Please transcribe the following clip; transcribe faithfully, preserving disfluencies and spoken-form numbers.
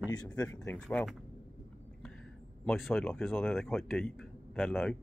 Use them for different things. Well, my side lockers, although they're quite deep, they're low.